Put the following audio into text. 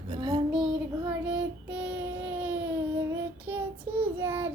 মনের ঘরেতে রেখেছি।